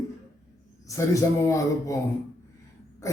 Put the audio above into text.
சரிசமமாக போகணும்.